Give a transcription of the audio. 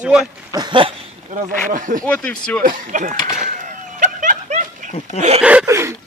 Ой. Разобрали. Вот и все.